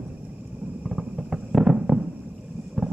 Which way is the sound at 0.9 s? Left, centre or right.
Centre.